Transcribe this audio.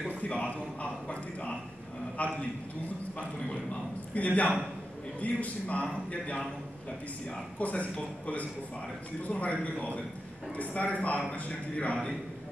Coltivato a quantità ad libitum quanto ne volevamo. Quindi abbiamo il virus in mano e abbiamo la PCR. Cosa si può fare? Si possono fare due cose: testare farmaci antivirali.